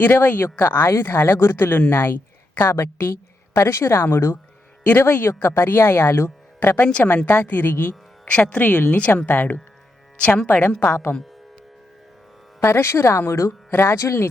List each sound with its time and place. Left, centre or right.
0.0 s speech: left
0.9 s a woman's voice: left
6.8 s a woman's voice: centre
7.3 s a woman's voice: left
10.8 s speech: left
12.6 s speech: left
13.7 s speech: left
13.9 s speech: left